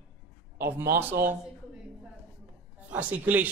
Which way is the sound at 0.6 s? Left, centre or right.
Right.